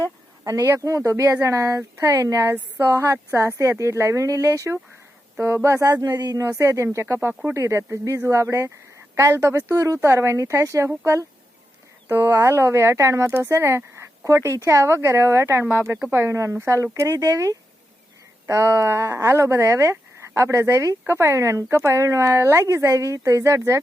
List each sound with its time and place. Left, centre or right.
0.8 s speech: right
5.4 s speech: right
6.1 s speech: right
7.5 s speech: right
18.4 s speech: right